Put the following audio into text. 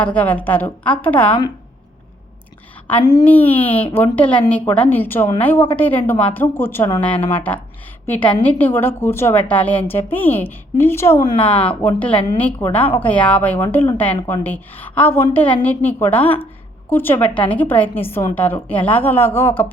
వెళ్తారు. అక్కడ అన్ని ఒంటెలన్నీ కూడా నిల్చో ఉన్నాయి. ఒకటి రెండు మాత్రం కూర్చొని ఉన్నాయన్నమాట. వీటన్నిటిని కూడా కూర్చోబెట్టాలి అని చెప్పి నిల్చో ఉన్న ఒంటెలన్నీ కూడా ఒక 50 ఒంటెలు ఉంటాయనుకోండి. ఆ ఒంటెలన్నిటినీ కూడా కూర్చోబెట్టడానికి ప్రయత్నిస్తూ ఉంటారు. ఎలాగలాగో ఒక.